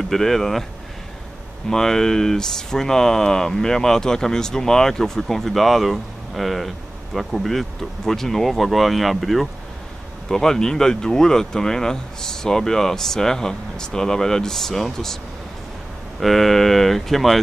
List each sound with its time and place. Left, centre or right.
0.1 s speech: centre
1.7 s speech: centre
16.2 s speech: centre